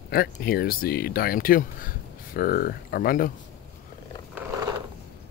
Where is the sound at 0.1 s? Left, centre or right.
Left.